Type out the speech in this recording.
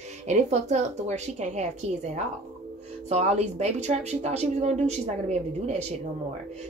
And it fucked up to where she can't have kids at all. So all these baby traps she thought she was going to do, she's not going to be able to do that shit no more.